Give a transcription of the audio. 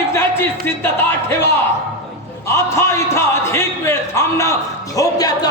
निघण्याची सिद्धता ठेवा. आता इथं अधिक वेळ थांबणं धोक्याचं.